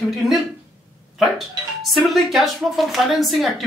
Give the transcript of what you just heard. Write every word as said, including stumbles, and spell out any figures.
Nil, right? Similarly, cash flow from financing activity.